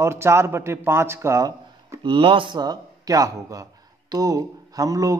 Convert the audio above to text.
और 4/5 का लस क्या होगा। तो हम लोग।